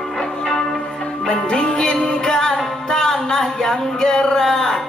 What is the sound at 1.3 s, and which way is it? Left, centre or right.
Music, left.